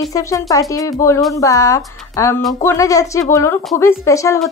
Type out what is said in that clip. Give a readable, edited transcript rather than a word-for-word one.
Reception party বলুন বা কন্যাযাত্রী বলুন, খুবই স্পেশাল।